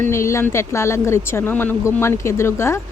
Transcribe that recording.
ఇల్లంతా ఎట్లా అలంకరించానో మనం గుమ్మానికి ఎదురుగా.